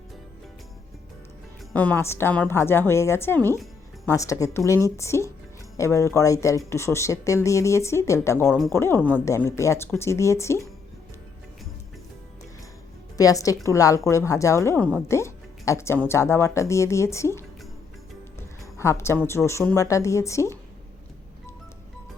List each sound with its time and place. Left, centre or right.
1.7 s speech: centre
13.1 s a woman's voice: centre